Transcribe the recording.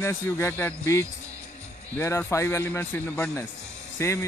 You get at beach, there are 5 elements in abundance. Same.